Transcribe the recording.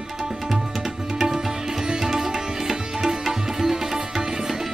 (no speech)